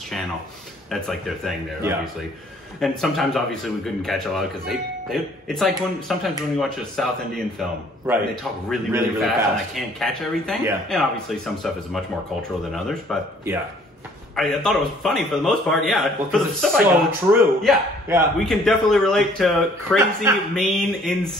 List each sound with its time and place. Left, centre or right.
0.9 s a man's voice: centre
8.6 s a man's voice: centre